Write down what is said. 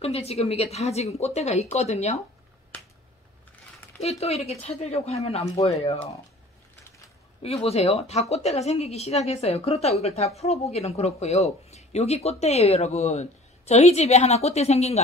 근데 지금 이게 다 지금 꽃대가 있거든요. 이게 또 이렇게 찾으려고 하면 안 보여요. 여기 보세요. 다 꽃대가 생기기 시작했어요. 그렇다고 이걸 다 풀어보기는 그렇고요. 여기 꽃대예요, 여러분. 저희 집에 하나 꽃대 생긴 거.